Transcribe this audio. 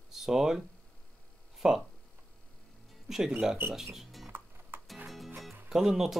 Sol, Fa. Bu şekilde arkadaşlar. Kalın nota.